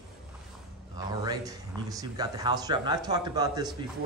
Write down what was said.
All right, and you can see we've got the Housewrap. And I've talked about this before.